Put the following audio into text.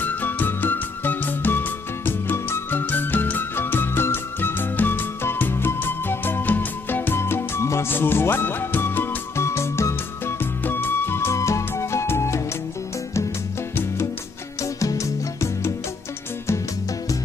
Mansour Wade.